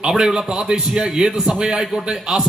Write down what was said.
അവിടെയുള്ള പ്രാദേശിക ഏത് സഭയായിക്കോട്ടെ, ആ.